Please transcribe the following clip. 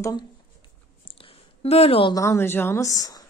Böyle oldu anlayacağınız.